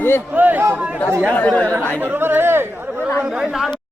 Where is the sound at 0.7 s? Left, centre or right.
Right.